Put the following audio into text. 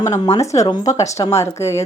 நம்ம மனசில் ரொம்ப கஷ்டமாக இருக்குது.